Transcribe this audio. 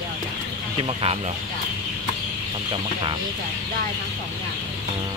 จิ้มมะขามเหรอ จ้ะ ตำแจ่วมะขาม นี่จะได้ทั้งสองอย่างเลย อ่า